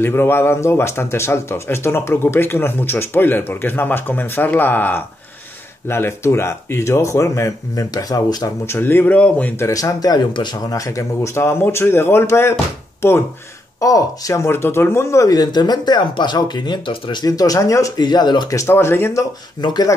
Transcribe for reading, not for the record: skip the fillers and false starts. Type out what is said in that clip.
Libro va dando bastantes saltos. Esto no os preocupéis que no es mucho spoiler, porque es nada más comenzar la lectura. Y yo, joder, me empezó a gustar mucho el libro, muy interesante, había un personaje que me gustaba mucho y de golpe, ¡pum! ¡Oh! Se ha muerto todo el mundo, evidentemente, han pasado 500, 300 años y ya de los que estabas leyendo no queda